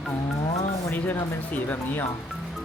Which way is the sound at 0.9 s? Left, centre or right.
Left.